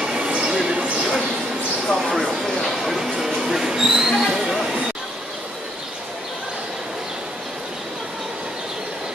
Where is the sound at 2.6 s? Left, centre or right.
Centre.